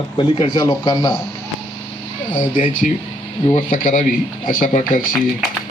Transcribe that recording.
पलीकडच्या लोकांना द्यायची व्यवस्था करावी अशा प्रकारची.